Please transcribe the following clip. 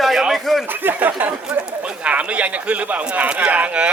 ยังไม่ขึ้น มึงถามหรือยังจะขึ้นหรือเปล่ามึงถามหรือยัง